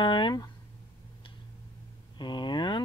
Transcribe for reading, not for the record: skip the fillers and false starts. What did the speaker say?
Time. And